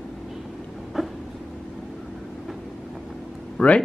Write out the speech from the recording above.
Right?